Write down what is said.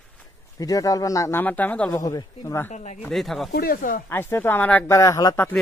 ভিডিওটা অল্প নামার টাইমে অল্প হবে, তোমরা দেই থাকো। আসতে তো আমার একবারে হালাত পাতলি।